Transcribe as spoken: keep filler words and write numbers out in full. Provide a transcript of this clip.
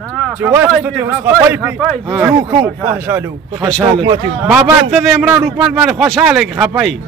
چې واخیستو ته اوس خپای پی یو خو خوشاله. خوشاله. بابا، ته د عمران حکومت باندې خوشاله کې خپای؟